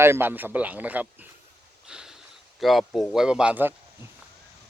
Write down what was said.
ร่มันสำปะหลังนะครับ ก็ปลูกไว้ประมาณสัก